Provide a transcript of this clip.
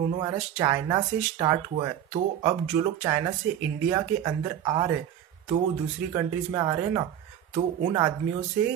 Virus China से start हुआ है, तो अब जो लोग चाइना से इंडिया के अंदर आ रहे तो दूसरी कंट्रीज में आ रहे हैं ना, तो उन आदमियों से।